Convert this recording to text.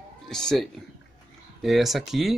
Isso aí. É essa aqui.